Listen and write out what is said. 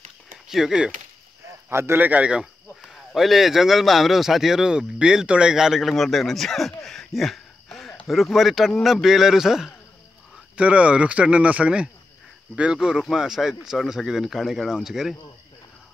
के हो कि यो हात धुले कार्यक्रम? अहिले जङ्गलमा हाम्रो साथीहरू बेल तोडेको कार्यक्रम गर्दै हुनुहुन्छ। यहाँ रुखभरि टन्न बेलहरू छ, तर रुख चढ्न नसक्ने, बेलको रुखमा सायद चढ्न सकिँदैन, काँडै काँडा हुन्छ के अरे।